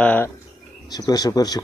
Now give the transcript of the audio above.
Supir-supir juga.